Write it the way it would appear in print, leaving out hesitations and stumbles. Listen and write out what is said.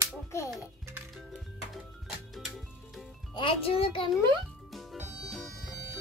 Okay. Did you look at me?